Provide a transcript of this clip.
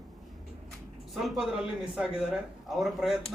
ಸ್ವಲ್ಪದರಲ್ಲಿ miss ಆಗಿದ್ದಾರೆ. ಅವರ ಪ್ರಯತ್ನ.